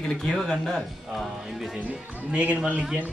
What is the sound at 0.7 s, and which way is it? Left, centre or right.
Speech, centre.